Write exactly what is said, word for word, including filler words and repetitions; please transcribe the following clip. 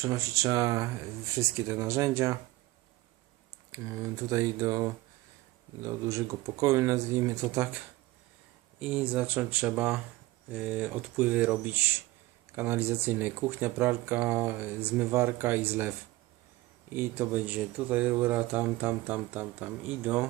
Przenosić trzeba wszystkie te narzędzia tutaj do, do dużego pokoju, nazwijmy to tak, i zacząć trzeba odpływy robić kanalizacyjne: kuchnia, pralka, zmywarka i zlew. I to będzie tutaj rura, tam, tam, tam, tam, tam i do.